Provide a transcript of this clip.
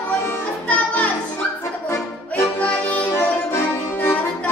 Оставайся с тобой, ой, калина, ой, малина.